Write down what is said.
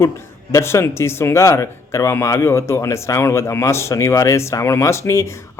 દર્શનથી શૃંગાર કરવામાં આવ્યો હતો અને શ્રાવણ વદ અમાસ શનિવારે શ્રાવણ માસની.